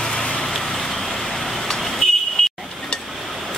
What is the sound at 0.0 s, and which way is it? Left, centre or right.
Vehicle, centre.